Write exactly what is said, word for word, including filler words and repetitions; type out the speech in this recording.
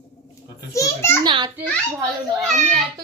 না, টেস্ট ভালো নয়। আমি এত।